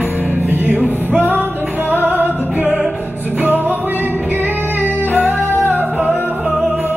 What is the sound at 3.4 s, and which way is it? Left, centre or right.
Music, right.